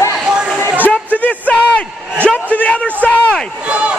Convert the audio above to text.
Jump to this side! Jump to the other side!